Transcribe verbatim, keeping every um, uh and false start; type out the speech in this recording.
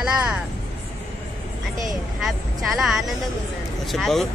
చాలా అంటే హ్యాపీ, చాలా ఆనందంగా ఉన్నాను.